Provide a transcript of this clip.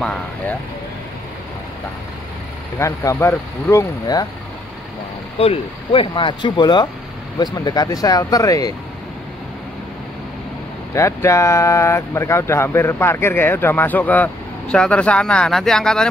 Ya. Mantap. Dengan gambar burung ya. Mantul. Wih, maju bolo. Wis mendekati shelter eh. Dadah, mereka udah hampir parkir kayaknya, udah masuk ke shelter sana. Nanti angkatannya.